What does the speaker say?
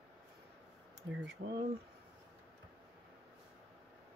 There's one.